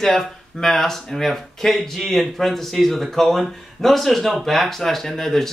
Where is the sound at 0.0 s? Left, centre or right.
Centre.